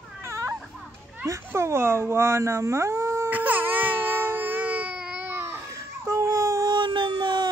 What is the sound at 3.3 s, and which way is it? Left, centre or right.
Baby cry, right.